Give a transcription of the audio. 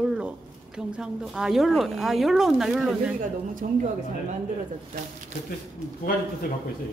열로 경상도. 아, 열로. 아, 열로 온나 열로네. 갈매기가 너무 정교하게 잘 만들어졌다. 그 뜻, 두 가지 뜻을 갖고 있어요.